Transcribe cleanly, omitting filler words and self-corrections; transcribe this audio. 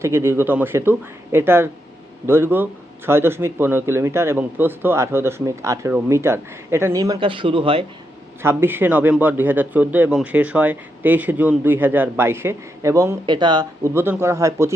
থেকে দীর্ঘতম সেতু। এটার দৈর্ঘ্য 6.15 কিলোমিটার এবং প্রস্থ 18.18 মিটার। এটা নির্মাণ কাজ শুরু হয় 26শে নভেম্বর 2014 এবং শেষ হয় 23শে জুন 2022-এ এবং এটা উদ্বোধন করা হয় 25।